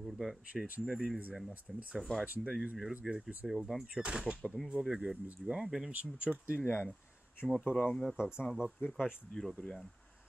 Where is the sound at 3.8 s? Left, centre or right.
Right.